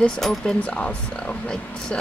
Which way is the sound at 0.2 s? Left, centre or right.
Centre.